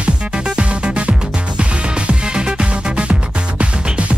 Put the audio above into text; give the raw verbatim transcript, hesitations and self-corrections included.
(no speech)